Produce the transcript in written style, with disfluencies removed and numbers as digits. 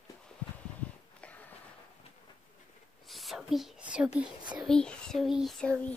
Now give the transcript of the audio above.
Sorry, sorry, sorry, sorry, sorry.